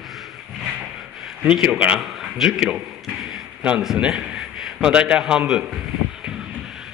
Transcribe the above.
2キロかな、10キロなんですよね。まあ大体半分。